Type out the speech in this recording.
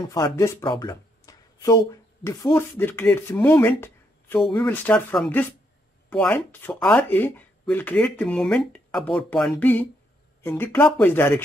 For this problem. So the force that creates the moment, so we will start from this point. So RA will create the moment about point B in the clockwise direction.